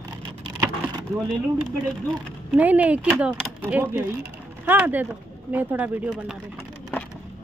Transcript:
दो ले लूँ बड़े दो? नहीं नहीं, एक ही दो। एक ही। हाँ दे दो, मैं थोड़ा वीडियो बना रही हूँ।